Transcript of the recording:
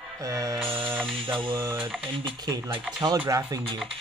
That would indicate, like telegraphing you.